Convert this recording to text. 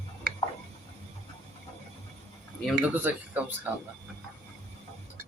29 dakikamız kaldı.